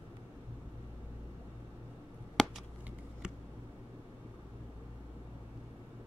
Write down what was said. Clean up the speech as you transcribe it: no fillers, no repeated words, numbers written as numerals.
(no speech)